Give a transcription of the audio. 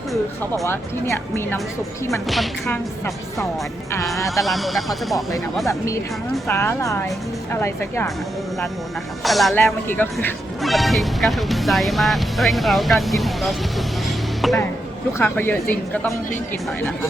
คือเขาบอกว่าที่เนี่ยมีน้ำซุปที่มันค่อนข้างซับซ้อนแต่ร้านนู้นนะเขาจะบอกเลยนะว่าแบบมีทั้งสาหร่ายมีอะไรสักอย่างอะเออร้านนู้นนะคะ แต่ร้านแรกเมื่อกี้ก็คือ แบบเพลงกระทุมใจมากเร่งเร้าการกินของเราสุดๆเนาะแต่ลูกค้าเขาเยอะจริงก็ต้องรีบกินหน่อยนะคะ